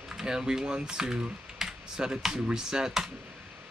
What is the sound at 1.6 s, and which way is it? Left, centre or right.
Computer keyboard, centre.